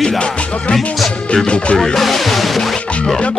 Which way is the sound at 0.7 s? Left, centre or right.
Centre.